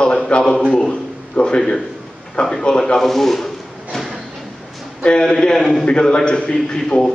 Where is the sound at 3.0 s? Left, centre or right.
Centre.